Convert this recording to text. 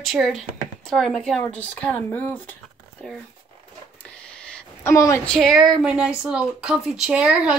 Richard. Sorry, my camera just kind of moved there. I'm on my chair, my nice little comfy chair.